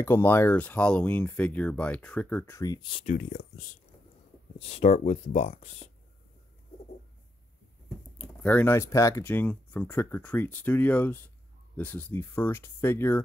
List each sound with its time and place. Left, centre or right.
0.0 s speech: centre
3.2 s speech: left
4.6 s speech: left
8.2 s speech: centre